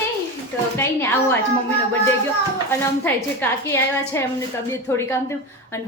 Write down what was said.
તો કંઈ નહીં, આવો આજ મમ્મીનો બર્થડે ગયો અને આમ થાય છે કાકી આવ્યા છે, એમની તબિયત થોડીક આમ થયું અને.